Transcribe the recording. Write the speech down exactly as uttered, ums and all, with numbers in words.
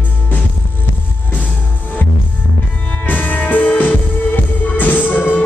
To